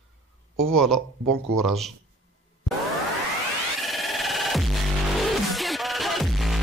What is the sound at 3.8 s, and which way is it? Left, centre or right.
Music, centre.